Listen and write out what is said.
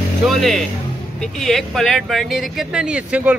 چھولے۔ تے ایہہ اک پلیٹ بننی تے کتنے نی سنگل؟